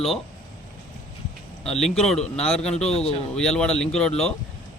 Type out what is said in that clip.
Link road Nagarkurnool to Uyyalawada link రోడ్లో.